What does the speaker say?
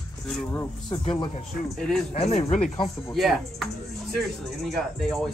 Through the roof. It's a good looking shoe. It is. And they're really comfortable, Yeah. Too. Seriously. And they always.